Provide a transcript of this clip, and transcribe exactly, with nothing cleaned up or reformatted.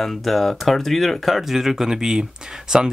And uh, card reader, card reader gonna be something.